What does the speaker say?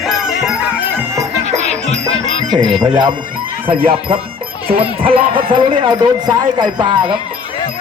นี่พยายามขยับครับส่วนทะเลาะครับซาโลนี่เอาโดนซ้ายไก่ป่าครับ